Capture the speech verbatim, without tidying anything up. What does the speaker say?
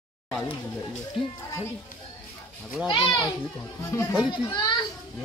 Paling golek iya di bali. Aku ora nek audio dadi. Bali di.